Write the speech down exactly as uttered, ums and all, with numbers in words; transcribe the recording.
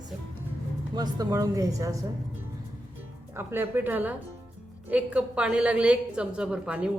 मस्त मळून घ्यायचं असं. आपल्या पिठाला एक कप पाणी लागले, एक चमचाभर पाणी.